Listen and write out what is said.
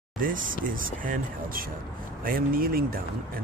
This is handheld shot. I am kneeling down and